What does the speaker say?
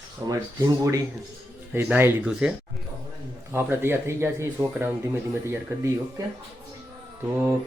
અમારી ઢીંગુડી એ નાહી લીધું છે. તો આપણે તૈયાર થઈ ગયા છીએ. છોકરાઓને ધીમે ધીમે તૈયાર કરી દઈએ. ઓકે, તો.